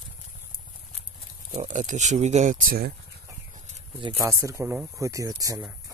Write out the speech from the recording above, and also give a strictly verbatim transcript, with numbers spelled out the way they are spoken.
তো এতে সুবিধা হচ্ছে যে গাছের কোনো ক্ষতি হচ্ছে না।